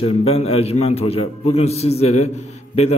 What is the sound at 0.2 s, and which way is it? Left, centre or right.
A man's voice, left.